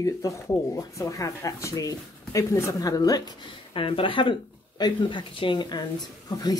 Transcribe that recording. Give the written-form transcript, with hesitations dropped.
The haul. So I have actually opened this up and had a look, but I haven't opened the packaging and properly